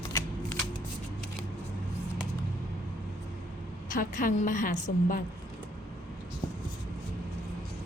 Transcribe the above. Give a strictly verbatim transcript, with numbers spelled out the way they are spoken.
พระคลังมหาสมบัติ